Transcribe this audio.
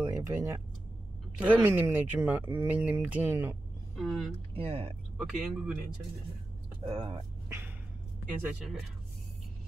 Yɛbɛnya. Sɛ menim n'adwuma, menim din no. Yeah. Okay, yɛn Google ne nkyɛn. Yɛn search nhwɛ.